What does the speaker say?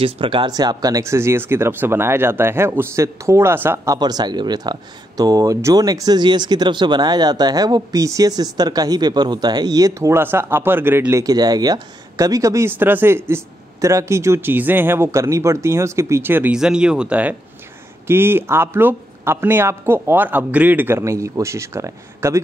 जिस प्रकार से आपका नेक्सस जीएस की तरफ से बनाया जाता है उससे थोड़ा सा अपर साइड में था। तो जो नेक्सस जीएस की तरफ से बनाया जाता है वो पीसीएस स्तर का ही पेपर होता है, ये थोड़ा सा अपर ग्रेड लेके जाया गया। कभी कभी इस तरह की जो चीज़ें हैं वो करनी पड़ती हैं। उसके पीछे रीज़न ये होता है कि आप लोग अपने आप को और अपग्रेड करने की कोशिश करें। कभी।